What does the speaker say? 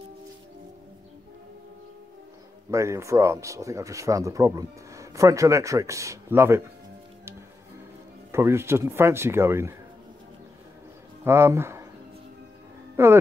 Made in France. I think I've just found the problem. French electrics. Love it. Probably just doesn't fancy going. No, they're